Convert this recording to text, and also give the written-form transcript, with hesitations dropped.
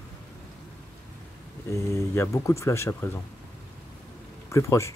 Et il y a beaucoup de flash à présent. Plus proche.